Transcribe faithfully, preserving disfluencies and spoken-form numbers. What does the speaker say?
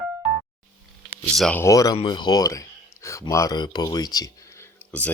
За горами гори, хмарою повиті, за.